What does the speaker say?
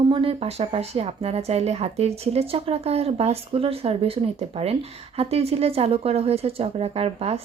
ভ্রমণের পাশাপাশি আপনারা চাইলে হাতির ঝিলে চক্রাকার বাসগুলোর সার্ভিসও নিতে পারেন। হাতির ঝিলে চালু করা হয়েছে চক্রাকার বাস।